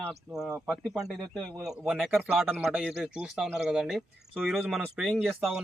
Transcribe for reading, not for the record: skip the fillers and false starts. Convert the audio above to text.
పత్తి పంట ఏదైతే 1 ఎకర్ ఫ్లాట్ అనమాట, ఏదైతే చూస్తా ఉన్నారు కదండి. సో ఈరోజు మనం స్ప్రేయింగ్ చేస్తా.